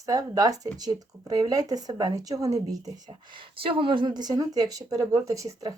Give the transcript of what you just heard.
Все вдасться чітко. Проявляйте себе, нічого не бійтеся. Всього можна досягнути, якщо перебороти всі страхи.